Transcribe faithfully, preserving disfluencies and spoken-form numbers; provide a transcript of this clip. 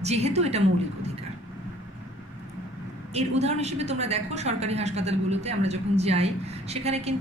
যেহেতু এটা মৌলিক অধিকার। এর উদাহরণ হিসেবে তোমরা দেখো, সরকারি হাসপাতালগুলোতে আমরা যখন যাই, সেখানে কিন্তু।